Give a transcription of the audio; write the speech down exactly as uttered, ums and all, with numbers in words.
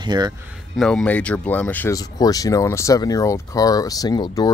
Here, no major blemishes. Of course, you know, on a seven-year-old car, a single door.